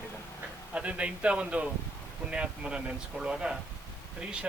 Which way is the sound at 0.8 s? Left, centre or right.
Centre.